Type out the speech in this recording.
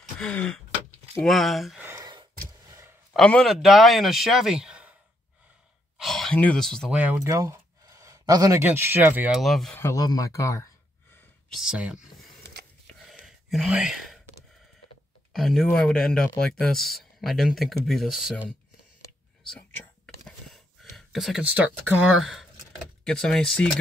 Why? I'm gonna die in a Chevy. Oh, I knew this was the way I would go. Nothing against Chevy. I love my car. Just saying. You know, I knew I would end up like this. I didn't think it would be this soon. So I'm trapped. Guess I could start the car, get some AC.